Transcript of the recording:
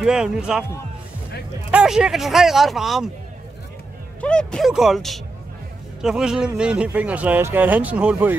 Vi er jo nytårsaften. Der var cirka 3 grader varme. Så det er pivkoldt. Så jeg fryser lidt med den ene finger, så jeg skal have et Hansen hul på.